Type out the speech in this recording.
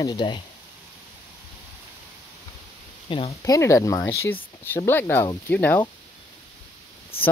Today. You know, Panda doesn't mind. She's a black dog, you know.